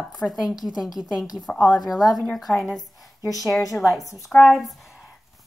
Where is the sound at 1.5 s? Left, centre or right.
Centre.